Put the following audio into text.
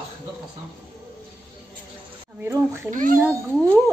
Худо қасам. Амиром, хеле нагӯ.